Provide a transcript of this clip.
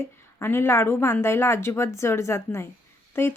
आणि लाडू बांधायला अजिबात जड जात नाही. तर इथं.